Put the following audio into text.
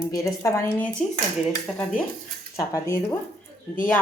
বেরেস্তা বানিয়ে নিয়েছি, সেই বেরেস্তাটা দিয়ে চাপা দিয়ে দেবো। দিয়ে।